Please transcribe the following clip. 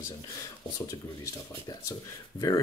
and all sorts of groovy stuff like that. So very,